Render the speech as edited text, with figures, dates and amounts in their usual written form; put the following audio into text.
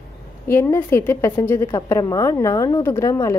எண்ணெய் சேர்த்து பிசைஞ்சதுக்கு அப்புறமா 400 கிராம் அளவு.